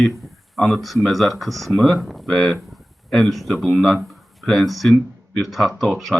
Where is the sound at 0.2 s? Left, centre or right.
Centre.